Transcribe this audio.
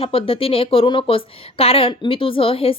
पद्धतीने करू नकोस, कारण मी तुझं हे.